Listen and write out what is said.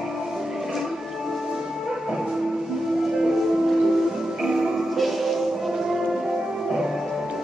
(no speech)